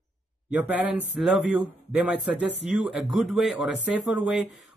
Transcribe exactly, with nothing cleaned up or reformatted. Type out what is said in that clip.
Your parents love you. They might suggest you a good way or a safer way.